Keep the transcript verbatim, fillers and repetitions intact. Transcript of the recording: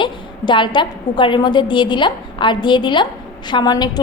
ডালটা কুকারের মধ্যে দিয়ে দিলাম, আর দিয়ে দিলাম সামান্য একটু।